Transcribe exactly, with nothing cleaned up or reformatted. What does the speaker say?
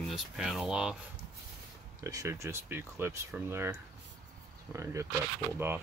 This panel off. It should just be clips from there. So I'm gonna get that pulled off.